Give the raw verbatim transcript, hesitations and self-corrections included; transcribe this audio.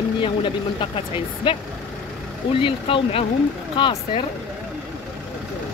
الأمنية هنا بمنطقة عين السبع، واللي لقاو معاهم قاصر.